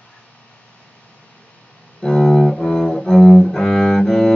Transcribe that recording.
(no speech)